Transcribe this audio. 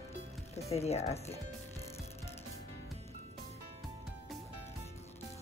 Que sería así.